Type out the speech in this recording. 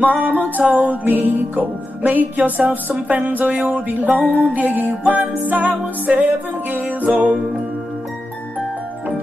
Mama told me, go make yourself some friends or you'll be lonely. Once I was 7 years old.